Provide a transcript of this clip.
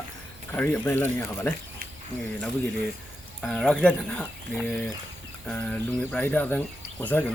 ခရီးအပန်း လားနီရခပါလေ။ နောက်ပြီးကေ ရက္ခိတဒါန ဒေ လူငယ်ပရဟိတအသင်း ကိုယ်စား ကျွန်